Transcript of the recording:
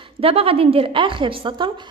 دابا غادي ندير آخر سطر.